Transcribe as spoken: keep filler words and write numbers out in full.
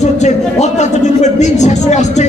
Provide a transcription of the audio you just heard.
হচ্ছে, অত্যাচার জুলুমের দিন শেষ হয়ে আসছে।